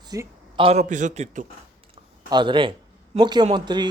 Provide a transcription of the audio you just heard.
ಆರೋಪಿಸುತ್ತಿತ್ತು. ಆದರೆ ಮುಖ್ಯಮಂತ್ರಿ.